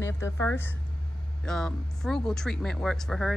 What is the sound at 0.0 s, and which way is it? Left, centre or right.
Speech, centre.